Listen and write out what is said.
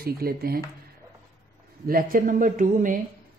सीख लेते हैं। लेक्चर नंबर 2 में।